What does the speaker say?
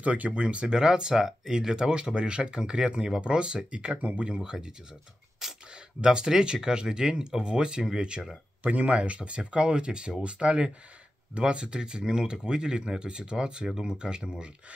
Тиктоке будем собираться и для того, чтобы решать конкретные вопросы и как мы будем выходить из этого. До встречи каждый день в 8 вечера. Понимаю, что все вкалываете, все устали. 20-30 минуток выделить на эту ситуацию, я думаю, каждый может.